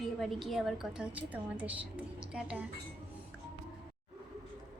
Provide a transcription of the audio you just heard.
বিয়ে বাড়ি গিয়ে আবার কথা হচ্ছে তোমাদের সাথে। টাটা।